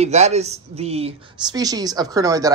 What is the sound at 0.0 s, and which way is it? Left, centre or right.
Speech, right.